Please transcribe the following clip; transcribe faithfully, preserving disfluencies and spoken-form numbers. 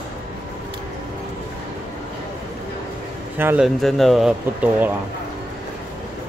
现在人真的不多啦。